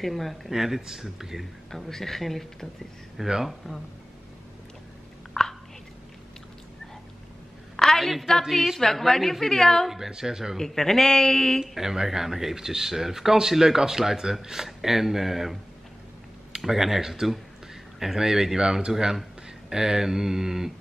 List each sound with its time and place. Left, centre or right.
0.0 s speech: centre
1.7 s a woman's voice: centre
5.4 s chewing: left
7.7 s a sound: centre
8.1 s a woman's voice: centre
9.8 s speech: centre
10.6 s a woman's voice: centre
11.6 s speech: centre
16.5 s speech: centre